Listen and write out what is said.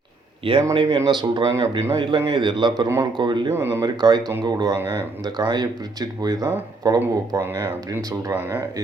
என் மனைவி என்ன சொல்கிறாங்க அப்படின்னா, இல்லைங்க இது எல்லா பெருமாள் கோவில்லையும் இந்த மாதிரி காய் தொங்க விடுவாங்க, இந்த காயை பிரிச்சுட்டு போய் தான் குழம்பு வைப்பாங்க அப்படின்னு சொல்கிறாங்க.